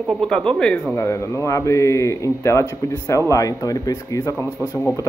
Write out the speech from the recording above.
Computador mesmo, galera. Não abre em tela tipo de celular, então ele pesquisa como se fosse um computador.